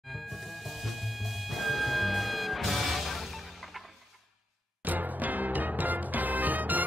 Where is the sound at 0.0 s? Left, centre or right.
Centre.